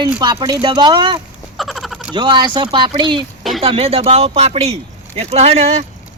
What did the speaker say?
પાપડી દબાવો. જો આ છે પાપડી અને તમે દબાવો પાપડી, એટલે હે ને.